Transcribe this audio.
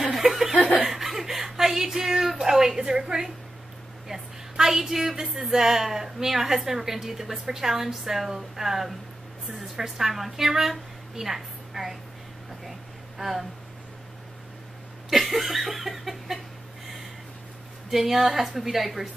Hi YouTube. Oh wait, is it recording? Yes. Hi YouTube. This is me and my husband. We're going to do the Whisper Challenge. So this is his first time on camera. Be nice. All right. Okay. Danielle has poopy diapers.